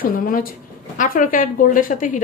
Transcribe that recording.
সুন্দর মনে হচ্ছে 18 ক্যারেট গোল্ডের সাথে।